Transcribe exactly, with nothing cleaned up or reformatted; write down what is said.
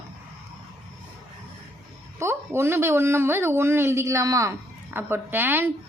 இப்போது ஒன்று பை ஒன்று போது இது ஒன்று எழுதிக்கலாமா? அப்போ டேன்.